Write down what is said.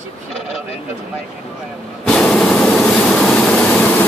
(no speech)